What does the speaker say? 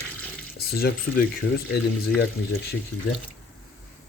Sıcak su döküyoruz. Elimizi yakmayacak şekilde.